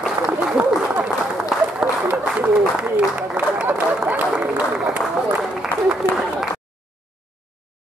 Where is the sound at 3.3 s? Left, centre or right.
Centre.